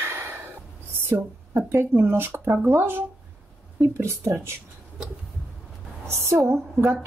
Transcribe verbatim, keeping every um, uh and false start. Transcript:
Все, опять немножко проглажу и пристрочу. Все, готово.